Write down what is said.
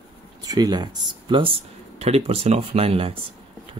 3 lakhs plus 30% of 9 lakhs.